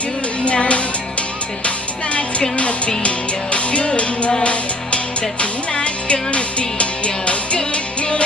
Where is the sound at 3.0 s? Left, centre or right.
Left.